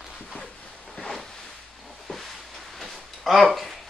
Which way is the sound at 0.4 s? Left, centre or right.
Centre.